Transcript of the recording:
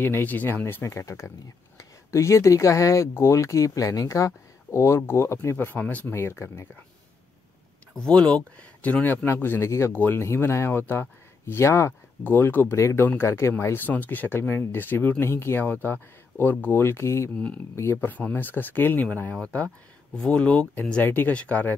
ये नई चीज़ें हमने इसमें कैटर करनी है। तो ये तरीका है गोल की प्लानिंग का और अपनी परफॉर्मेंस मेज़र करने का। वो लोग जिन्होंने अपना कोई ज़िंदगी का गोल नहीं बनाया होता या गोल को ब्रेक डाउन करके माइलस्टोन्स की शक्ल में डिस्ट्रीब्यूट नहीं किया होता और गोल की ये परफॉर्मेंस का स्केल नहीं बनाया होता, वो लोग एंजाइटी का शिकार रहते।